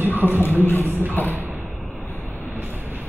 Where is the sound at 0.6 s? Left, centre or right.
Left.